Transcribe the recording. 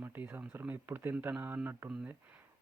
ఈ సంవత్సరం ఎప్పుడు తింటానా అన్నట్టుంది.